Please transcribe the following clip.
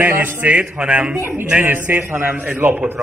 Ne nyisd szét, hanem egy lapot.